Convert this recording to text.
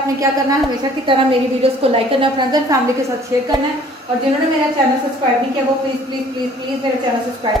आपने क्या करना है, हमेशा की तरह मेरी वीडियोस को लाइक करना है, friends and family के साथ शेयर करना है और जिन्होंने मेरा चैनल सब्सक्राइब नहीं किया वो please please please please मेरा चैनल सब्सक्राइब।